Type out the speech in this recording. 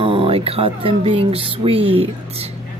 Oh, I caught them being sweet.